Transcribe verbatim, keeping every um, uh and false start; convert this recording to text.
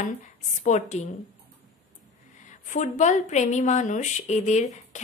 Sporting. Football প্রেমী মানুষ এদের।